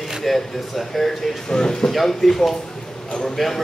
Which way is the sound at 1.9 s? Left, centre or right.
Centre.